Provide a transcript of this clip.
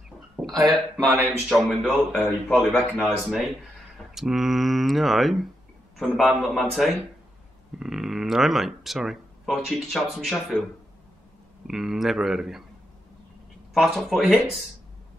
Hiya, my name's John Windle. You probably recognise me. No. From the band Little Man T. No, mate. Sorry. Four cheeky chaps from Sheffield. Never heard of you. 5 top 40 hits.